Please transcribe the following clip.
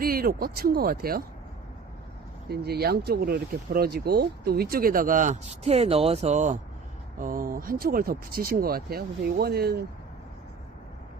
뿌리로 꽉 찬 것 같아요. 이제 양쪽으로 이렇게 벌어지고 또 위쪽에다가 수태에 넣어서 한 촉을 더 붙이신 것 같아요. 그래서 요거는.